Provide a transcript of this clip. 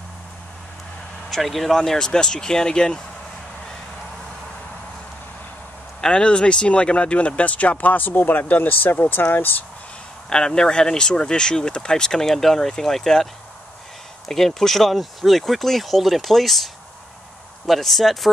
Try to get it on there as best you can again. And I know this may seem like I'm not doing the best job possible, but I've done this several times and I've never had any sort of issue with the pipes coming undone or anything like that. Again, push it on really quickly, hold it in place, let it set for